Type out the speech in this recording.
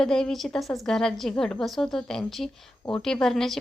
देवीची तसंच घरात जी घट बसवतो त्यांची ओटी भरण्याची.